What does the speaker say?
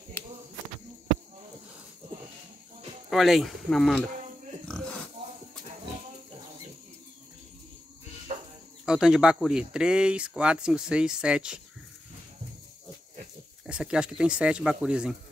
Olha aí, mamando. Olha o tanto de bacuri. 3, 4, 5, 6, 7. Essa aqui acho que tem 7 bacurizinhos.